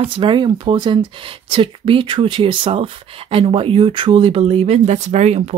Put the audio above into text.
It's very important to be true to yourself and what you truly believe in. That's very important.